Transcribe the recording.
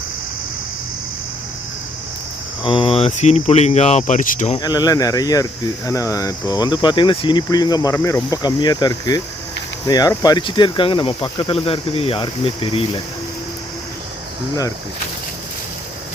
சீனி புளியங்காய் பறிச்சிட்டோம். மேலெல்லாம் நிறையா இருக்குது. ஆனால் இப்போ வந்து பார்த்திங்கன்னா சீனி புளியங்காய் மரமே ரொம்ப கம்மியாக தான் இருக்குது. யாரும் பறிச்சுட்டே இருக்காங்க. நம்ம பக்கத்தில் தான் இருக்குது, யாருக்குமே தெரியல. ஃபுல்லாக இருக்குது.